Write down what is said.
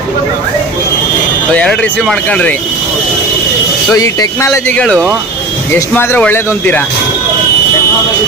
So ಎರಡು receive ಮಾಡ್ಕೊಂಡ್ರಿ. So ಈ ಟೆಕ್ನಾಲಜಿಗಳು ಎಷ್ಟು ಮಾತ್ರ ಒಳ್ಳೇದು ಅಂತೀರಾ?